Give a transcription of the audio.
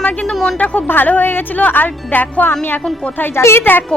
আমার কিন্তু মনটা খুব ভালো হয়ে গেছিলো। আর দেখো আমি এখন কোথায় যাচ্ছি, দেখো।